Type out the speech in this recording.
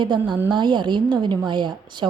നന്നായി അറിയുന്നവനുമായ.